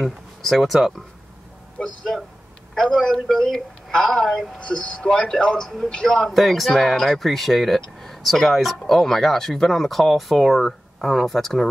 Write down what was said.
Say what's up. What's up? Hello, everybody. Hi. Subscribe to Alex and John. Thanks, man. I appreciate it. So, guys, oh my gosh, we've been on the call for, I don't know if that's going to